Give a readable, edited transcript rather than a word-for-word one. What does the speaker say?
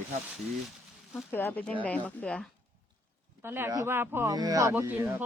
ครับสี มะเขือเป็นจังไดมะเขือ ตอนแรกที่ว่าพ่อบ่กิน